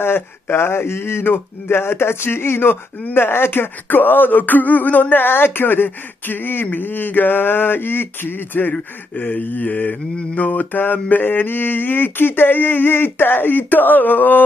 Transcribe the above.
愛の形の中、孤独の中で君が生きてる。永遠のために生きていたいと。